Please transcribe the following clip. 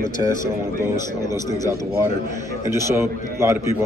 To test, I don't want to boast, all those things out the water, and just show a lot of people.